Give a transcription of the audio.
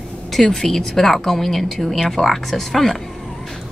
Tube feeds without going into anaphylaxis from them.